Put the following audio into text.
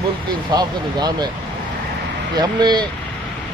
मुल्क के इंसाफ का निज़ाम है कि हमने।